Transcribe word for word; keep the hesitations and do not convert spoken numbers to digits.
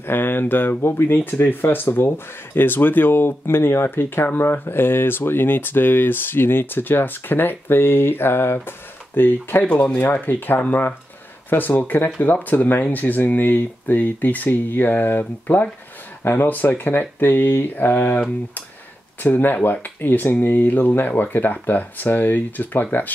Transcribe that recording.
And uh, what we need to do first of all is with your mini I P camera is what you need to do is you need to just connect the, uh, the cable on the I P camera. First of all, connect it up to the mains using the, the D C uh, plug, and also connect the um, to the network using the little network adapter. So you just plug that